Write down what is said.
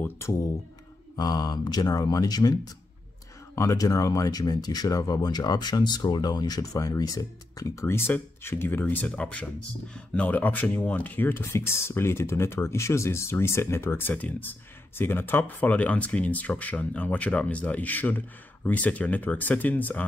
To general management. Under general management, you should have a bunch of options. Scroll down, you should find reset. Click reset, should give you the reset options. Now the option you want here to fix related to network issues is reset network settings. So you're going to tap, follow the on-screen instruction, and what should happen is that it should reset your network settings.